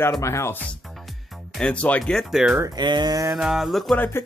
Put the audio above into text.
Out of my house. And so I get there, and look what I picked.